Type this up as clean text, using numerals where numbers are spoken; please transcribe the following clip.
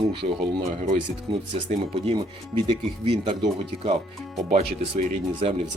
Змушує головного героя зіткнутися з тими подіями, від яких він так довго тікав, побачити свої рідні землі в